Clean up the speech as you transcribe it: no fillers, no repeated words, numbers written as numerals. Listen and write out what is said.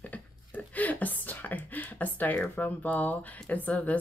A styrofoam ball instead of this.